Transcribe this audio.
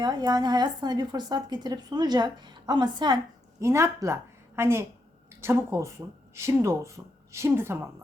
Yani hayat sana bir fırsat getirip sunacak ama sen inatla hani çabuk olsun, şimdi olsun, şimdi tamamla.